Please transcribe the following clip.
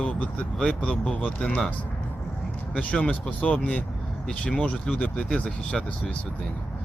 випробувати нас, на що ми способні і чи можуть люди прийти захищати свої святині.